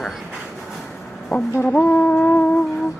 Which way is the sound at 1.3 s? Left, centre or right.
Centre.